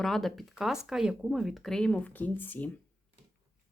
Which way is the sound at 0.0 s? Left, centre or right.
Centre.